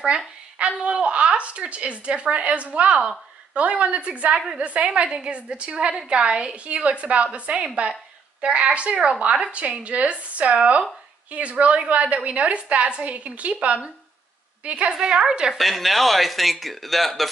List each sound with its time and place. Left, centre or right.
0.6 s a woman's voice: right
15.0 s a woman's voice: right
15.5 s speech: centre